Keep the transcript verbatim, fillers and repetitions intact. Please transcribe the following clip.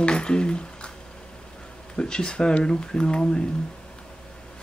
I do. Which is fair enough, you know what I mean?